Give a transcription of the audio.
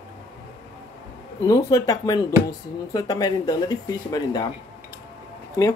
Não sou de estar comendo doce, não sou de estar merendando, é difícil merendar. Minha